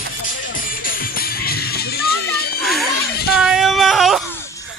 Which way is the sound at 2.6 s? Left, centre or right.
Centre.